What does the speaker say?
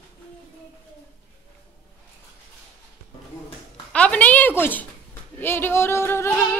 अब नहीं है कुछ। ये और।